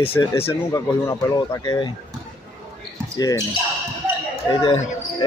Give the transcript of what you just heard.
Ese nunca cogió una pelota que tiene.